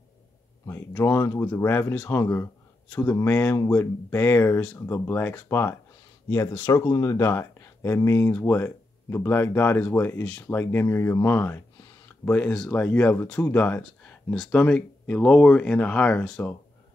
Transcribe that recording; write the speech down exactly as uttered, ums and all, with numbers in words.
Wait, drawn with the ravenous hunger to the man what bears the black spot. You have the circle and the dot. That means what? The black dot is what is like damn near your mind. But it's like you have two dots in the stomach, a lower and a higher self.